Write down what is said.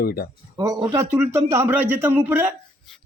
ওইটা। ওটা তুলতাম তো আমরা যেতাম উপরে।